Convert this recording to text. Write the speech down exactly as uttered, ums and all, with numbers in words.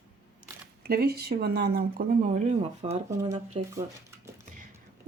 Для вона нам, коли ми малюємо фарбами, наприклад.